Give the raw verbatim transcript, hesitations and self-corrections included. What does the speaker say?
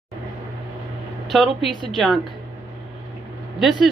Total piece of junk. This is